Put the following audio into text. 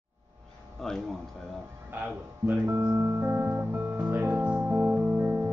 Oh, you don't want to play that. I will, but anyways. Play this.